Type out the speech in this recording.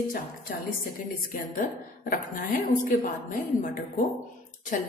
40 second इसके अंदर रखना है। उसके बाद में इन मटर को छलनी।